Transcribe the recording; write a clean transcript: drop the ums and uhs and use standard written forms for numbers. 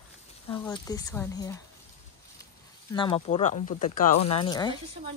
How about this one here? Na mapura ang putag kaon nani eh.